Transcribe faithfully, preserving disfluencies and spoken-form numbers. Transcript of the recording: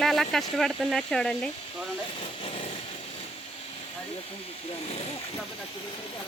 అలా కష్టపడుతున్నారు చూడండి. చూడండి.